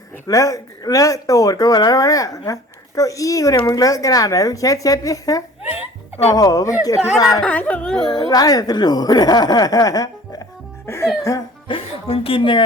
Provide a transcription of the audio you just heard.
เลอะเลอะตูดกูหมดแล้ววะเนี่ยฮะเก้าอี้กูเนี่ยมึงเลอะขนาดไหนมึงเช็ดเช็ดดิฮะ โอ้โหมึงเกลียดที่ ร้านอาหารของหรู ร้านอาหารหรูนะ มึงกินยังไง